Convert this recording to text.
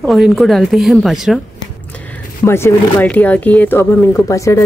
और इनको डालते हैं बाजरा। बाजरे वाली बाल्टी आ गई है, तो अब हम इनको बाजरा।